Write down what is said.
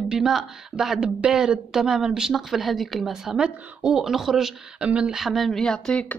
بماء بعد بارد تماما باش نقفل هذيك المسامات ونخرج من الحمام. يعطيك.